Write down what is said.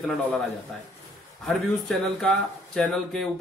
इतना डॉलर आ जाता है। हर व्यूज चैनल के ऊपर।